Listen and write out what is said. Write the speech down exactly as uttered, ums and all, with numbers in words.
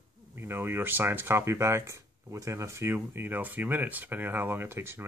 you know, your signed copy back within a few, you know, few minutes, depending on how long it takes you to